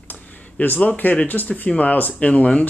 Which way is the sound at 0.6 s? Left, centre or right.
Left.